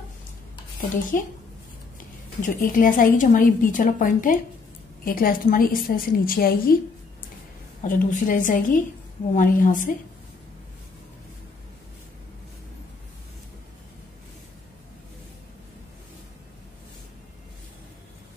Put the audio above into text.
तो देखिए जो एक लेस आएगी, जो हमारी बीच वाला पॉइंट है, एक लेस तो हमारी इस तरह से नीचे आएगी और जो दूसरी लेस आएगी वो हमारी यहाँ से।